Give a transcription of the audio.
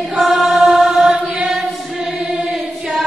Koniec życia.